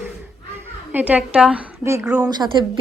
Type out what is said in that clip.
এটা একটা big room, সাথে।